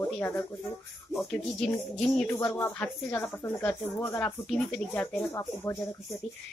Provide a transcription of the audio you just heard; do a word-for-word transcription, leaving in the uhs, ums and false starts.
बहुत ही ज़्यादा खुश हूँ। और क्योंकि जिन जिन यूट्यूबर को आप हद से ज़्यादा पसंद करते हो वो अगर आपको टीवी पे दिख जाते हैं ना तो आपको बहुत ज़्यादा खुशी होती है।